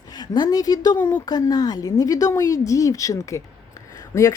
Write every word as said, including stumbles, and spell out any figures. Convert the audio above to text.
На невідомому каналі, невідомої дівчинки. Ну, якщо